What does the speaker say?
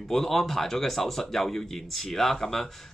本安排咗嘅手術又要延遲啦，咁樣。